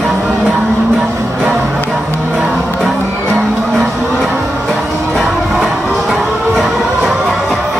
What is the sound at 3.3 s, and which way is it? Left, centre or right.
Music, centre.